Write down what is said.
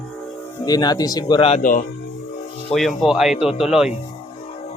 Hindi natin sigurado kung yun po ay tutuloy.